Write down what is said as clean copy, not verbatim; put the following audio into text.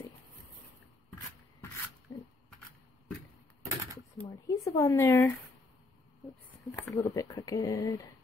Put some more adhesive on there. Oops, it's a little bit crooked.